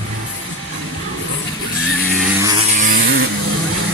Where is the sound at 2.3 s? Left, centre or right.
Centre.